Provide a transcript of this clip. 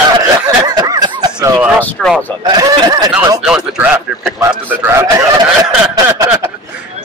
So throw straws on that. That was the draft. You're picked last in the draft.